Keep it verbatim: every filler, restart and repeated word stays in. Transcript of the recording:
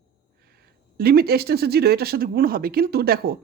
Limit h tends to zero এটার সাথে গুণ হবে। কিন্তু দেখো।